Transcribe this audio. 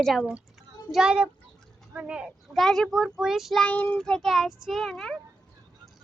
যাব। জয়দেব মানে Gazipur police line থেকে আসছি এনে।